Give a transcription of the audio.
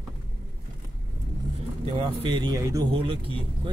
Tem uma feirinha aí do rolo aqui.